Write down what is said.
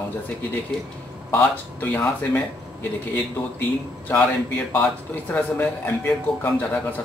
हूँ। जैसे कि देखिए 5, तो यहाँ से मैं ये देखिए 1 2 3 4 एम्पियर 5, तो इस तरह से मैं एम्पियर को कम ज़्यादा कर सकता।